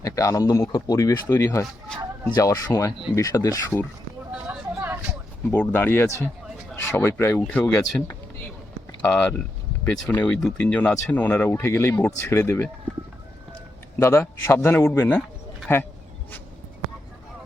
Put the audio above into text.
একটা আনন্দমুখর পরিবেশ তৈরি হয় যাওয়ার সময়, বিষাদের সুর। বোট দাঁড়িয়ে আছে, সবাই প্রায় উঠেও গেছেন, আর পেছনে ওই দু তিনজন আছেন, ওনারা উঠে গেলেই বোট ছেড়ে দেবে। দাদা সাবধানে উঠবেন না? হ্যাঁ।